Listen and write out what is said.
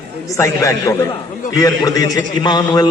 Side back দলে clear করে দিয়েছে ইমানুয়েল।